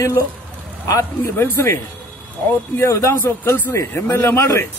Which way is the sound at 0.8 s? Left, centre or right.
Left.